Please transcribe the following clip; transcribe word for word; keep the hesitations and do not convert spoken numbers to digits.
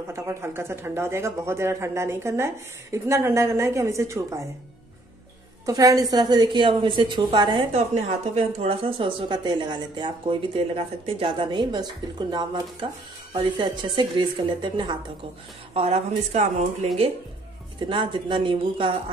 फटाफट हल्का सा ठंडा हो जाएगा, बहुत ज़्यादा ठंडा नहीं करना है, इतना ठंडा करना है कि हम इसे छू पाए। तो फ्रेंड इस तरह से देखिए अब हम इसे छू पा रहे हैं। तो अपने हाथों पे हम थोड़ा सा सरसों का तेल लगा लेते हैं। आप कोई भी तेल लगा सकते हैं, ज़्यादा नहीं, बस बिल्कुल नाम मात्र का। और इसे अच्छे से ग्रीस कर लेते हैं अपने हाथों को। और अब हम इसका अमाउंट लेंगे इतना जितना नींबू का।